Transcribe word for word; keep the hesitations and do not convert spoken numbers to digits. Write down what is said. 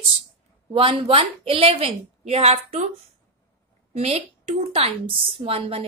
one one eleven. You have to make two times one one.